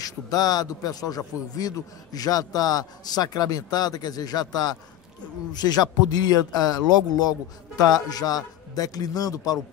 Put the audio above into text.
Estudado, o pessoal já foi ouvido, já está sacramentada, quer dizer, já está, você já poderia logo, logo estar já declinando para o